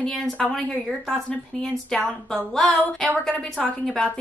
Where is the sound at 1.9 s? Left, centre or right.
Centre.